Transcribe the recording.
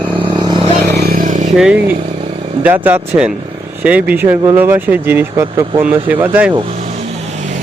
সেই যা চাচ্ছেন সেই বিষয়গুলো বা সেই জিনিসপত্র, পণ্য, সেবা যাই হোক।